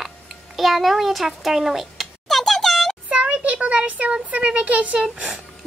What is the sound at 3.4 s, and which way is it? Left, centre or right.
A child's voice, right.